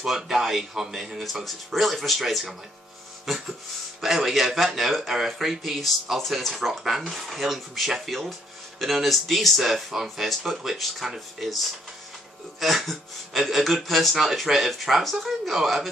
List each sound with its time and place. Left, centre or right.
0.0 s speech: centre
4.0 s speech: centre